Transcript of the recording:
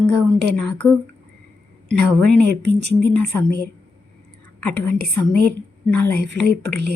ఉండే నాకు నవ్వుని నేర్పించింది నా సమీర్. అటువంటి సమీర్ నా లైఫ్లో ఇప్పుడు లేడు.